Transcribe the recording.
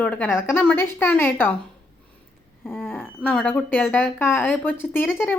കൊടുക്കാൻ അതൊക്കെ നമ്മുടെ ഇഷ്ടമാണ് കേട്ടോ. നമ്മുടെ കുട്ടികളുടെ ഇപ്പോൾ തീരെ ചെറിയ.